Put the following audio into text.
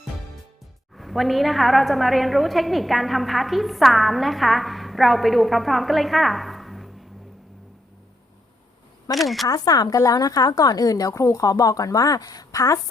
วันนี้นะคะเราจะมาเรียนรู้เทคนิคการทำ part ที่ 3 นะคะ เราไปดูพร้อมๆกันเลยค่ะ มาถึง part 3กันแล้วนะคะ ก่อนอื่นเดี๋ยวครูขอบอกก่อนว่า part